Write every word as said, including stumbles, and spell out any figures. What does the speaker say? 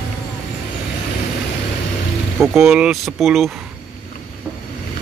Pukul sepuluh.